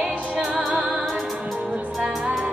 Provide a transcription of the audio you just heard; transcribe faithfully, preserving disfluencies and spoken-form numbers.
Looks like.